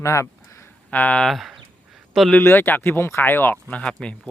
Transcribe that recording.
นะครับ ต้นเลื้อยๆจากที่ผมขายออกนะครับนี่